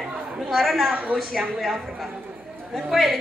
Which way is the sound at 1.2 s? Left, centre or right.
Centre.